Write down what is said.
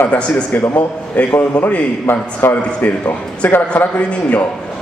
山車ですけれども、こういうものに使われてきていると。それからからくり人形。